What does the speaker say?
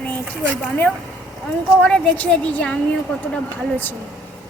মানে কী বলবো, আমিও অঙ্ক করে দেখিয়ে দিই যে আমিও কতটা ভালো ছেলে।